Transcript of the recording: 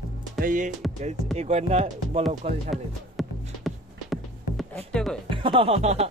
এই কয়েনটা বলো কত সালের? একটা কয়েন।